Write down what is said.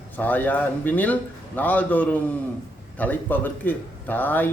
சாயா அன்பினில் நாள்தோறும் தலைப்பவர்க்கு தாய்.